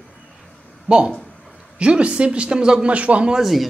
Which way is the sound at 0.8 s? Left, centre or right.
Right.